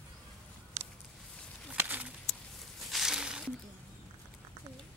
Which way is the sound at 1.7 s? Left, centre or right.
Right.